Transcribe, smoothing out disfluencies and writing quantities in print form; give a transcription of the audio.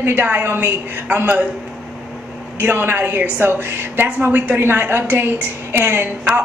It die on me, I'm gonna get on out of here. So that's my week 39 update, and I'll